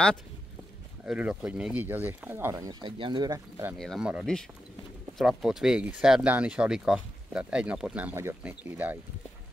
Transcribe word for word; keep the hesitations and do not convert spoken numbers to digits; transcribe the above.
Hát, örülök, hogy még így azért, hát aranyos egyenlőre, remélem marad is. Trappot végig szerdán is Alika, tehát egy napot nem hagyott még ki idáig.